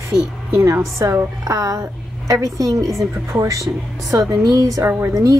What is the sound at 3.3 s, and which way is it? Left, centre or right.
Speech, right.